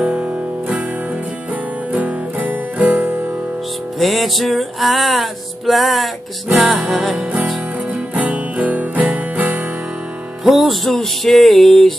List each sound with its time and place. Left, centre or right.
0.0 s music: right
1.9 s music: right
4.0 s music: centre
7.9 s music: right
10.4 s music: centre